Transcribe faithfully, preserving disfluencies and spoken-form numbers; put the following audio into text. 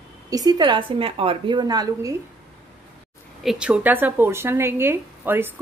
इसी तरह से मैं और भी बना लूँगी। एक छोटा सा पोर्शन लेंगे और इसको।